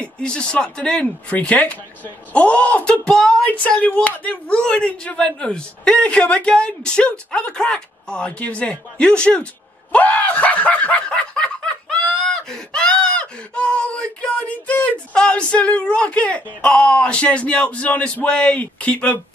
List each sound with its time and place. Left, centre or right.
0.0 s speech: centre
3.4 s speech: left
9.9 s snicker: left
15.1 s speech: centre